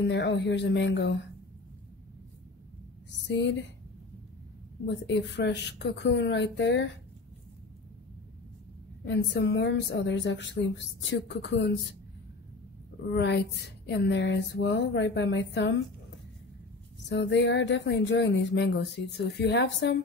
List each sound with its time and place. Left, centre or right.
0.0 s speech: left
3.3 s speech: left
4.8 s speech: left
9.0 s speech: left
13.1 s speech: left
17.1 s speech: left